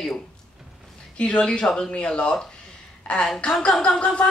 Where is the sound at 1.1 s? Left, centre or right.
Left.